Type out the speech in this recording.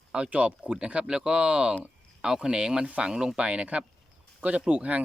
เอาจอบขุดนะครับ แล้วก็ เอาแขนงมันฝังลงไปนะครับ ก็จะปลูกห่าง